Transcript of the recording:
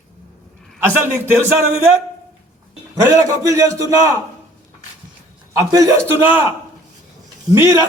అసలు నీకు తెలుసారా వివేక్? ప్రజలకు అప్పీల్ చేస్తున్నా, మీరు.